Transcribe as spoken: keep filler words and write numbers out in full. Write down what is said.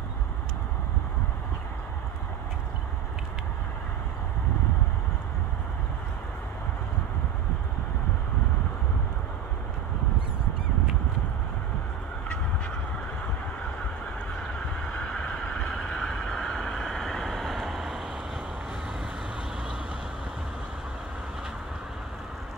(no speech)